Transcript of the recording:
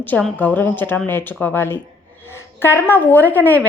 కొంచెం గౌరవించటం నేర్చుకోవాలి. కర్మ ఊరకనే.